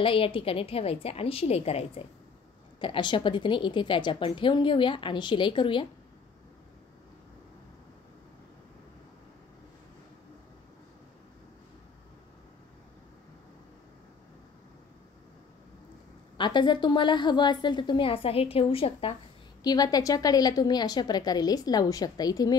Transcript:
या ठिकाणी ठेवायचं आहे आणि शिलाई करायचं आहे. तर अशा पद्धतीने इथे पॅच आपण ठेवून घेऊया आणि शिलाई करूया. आता जर तुम्हाला हवं असेल तर तुम्ही असाही ठेवू शकता किंवा त्याच्या कडेला तुम्ही अशा प्रकारे लेस लावू शकता. इथे मी